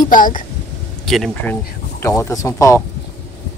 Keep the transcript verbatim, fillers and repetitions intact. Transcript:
Bug. Get him, Tringe. Don't let this one fall.